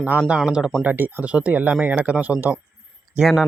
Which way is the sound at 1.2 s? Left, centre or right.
Right.